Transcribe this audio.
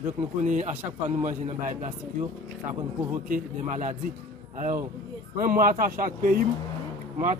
Donk nou konnen a chak fwa nou manje nan bagay plastik yo, sa konn pwovoke de maladi. Alò, mwen atache ak peyi m, mwen.